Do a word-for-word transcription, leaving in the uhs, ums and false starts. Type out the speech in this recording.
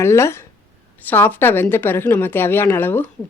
நல்லா சாஃப்டாக வெந்த பிறகு நம்ம தேவையான அளவு.